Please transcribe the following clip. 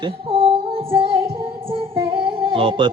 หัวใจเธอจะเต้น รอเปิด